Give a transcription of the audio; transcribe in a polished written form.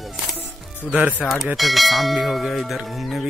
उधर से आ गए थे तो शाम भी हो गया, इधर घूमने भी।